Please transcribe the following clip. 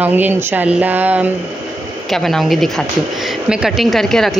बनाऊँगी इंशाल्लाह, क्या बनाऊँगी दिखाती हूँ। मैं कटिंग करके रख।